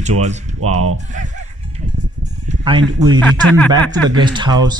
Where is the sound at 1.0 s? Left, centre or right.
Right.